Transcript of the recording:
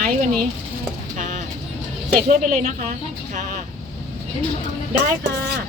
วันนี้ ค่ะ ใส่ถ้วยไปเลยนะคะ ค่ะ ได้ค่ะ